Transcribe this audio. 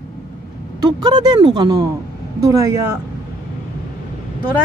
どっから出んのかな、ドライヤー。ドラ